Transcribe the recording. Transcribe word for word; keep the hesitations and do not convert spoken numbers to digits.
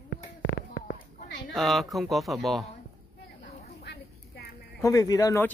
Con này nó ăn được Ờ, không có phở bò. rồi. Thế lại bảo không ăn được thịt gà mà lại. Không việc gì đâu, nó.